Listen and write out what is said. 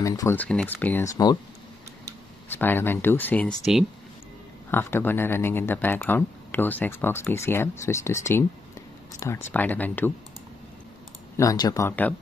I'm in full screen experience mode. Spider-Man 2, see in Steam. Afterburner running in the background, close Xbox PC app, switch to Steam, start Spider-Man 2. Launcher popped up.